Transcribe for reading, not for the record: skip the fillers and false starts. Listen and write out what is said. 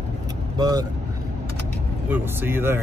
But we will see you there.